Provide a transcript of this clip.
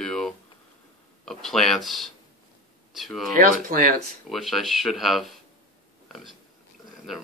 A plants to Chaos Plants. Which I should have. Never.